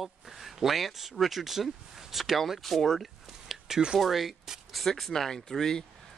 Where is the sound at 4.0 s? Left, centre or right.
Centre.